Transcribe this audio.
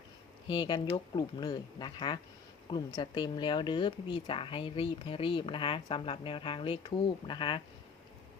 เฮกันยกกลุ่มเลยนะคะ กลุ่มจะเต็มแล้วเด้อพี่ๆจ๋าให้รีบให้รีบนะคะสำหรับแนวทางเลขธูปนะคะ